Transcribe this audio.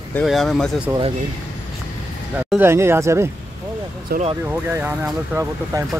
देखो यहाँ में मस्त सो रहा है कोई। चल जाएंगे यहाँ से अभी। चलो अभी हो गया, यहाँ में हम लोग थोड़ा बहुत तो टाइम पास।